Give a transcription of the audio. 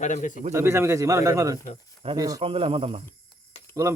20 আমি খাইছি, মারুন, ডাক মারুন। কম দিলে মানতাম না। গোলাম।